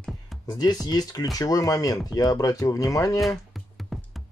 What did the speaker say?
Здесь есть ключевой момент. Я обратил внимание.